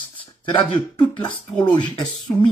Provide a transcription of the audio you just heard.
C'est-à-dire toute l'astrologie est soumise.